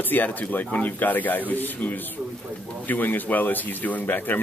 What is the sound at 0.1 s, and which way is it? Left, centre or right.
Speech, left.